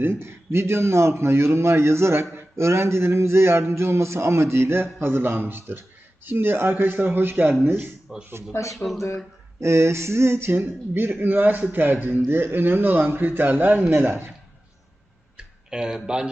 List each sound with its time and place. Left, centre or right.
0.0 s a sound: right
6.2 s a man's voice: right
8.1 s speech: centre
8.5 s speech: left
9.6 s a sound: right
10.5 s a man's voice: right
15.4 s speech: centre